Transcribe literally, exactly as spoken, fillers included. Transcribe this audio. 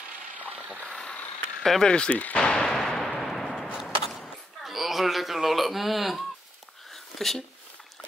En waar is die? Oh, lekker Lola. Mm. Kusje.